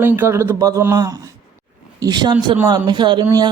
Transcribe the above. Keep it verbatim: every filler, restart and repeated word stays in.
Card எடுத்து பார்த்தோம்னா இஷாந்த் சர்மா மிக அருமையாக.